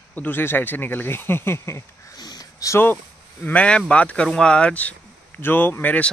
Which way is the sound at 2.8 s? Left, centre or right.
Left.